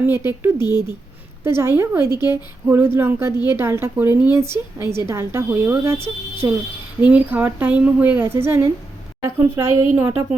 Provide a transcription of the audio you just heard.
আমি এটা একটু দিয়ে দিই। তো যাই হোক, ওইদিকে হলুদ লঙ্কা দিয়ে ডালটা করে নিয়েছি। এই যে ডালটা হয়েও গেছে। চলুন, রিমির খাওয়ার টাইমও হয়ে গেছে জানেন, এখন প্রায় ওই 9টা।